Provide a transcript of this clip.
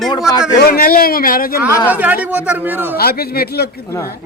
3 నెలలు ఏమో మ్యారేజ్. ఆ రోజు ఆడికి పోతారు మీరు. ఆఫీస్ మెట్లు.